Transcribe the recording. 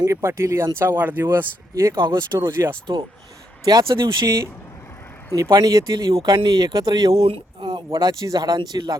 पाटील यांचा वाढदिवस 1 ऑगस्ट रोजी असतो. त्याच दिवशी निपाणी येथील युवकांनी एकत्र येऊन वडाची झाडांची लागवड.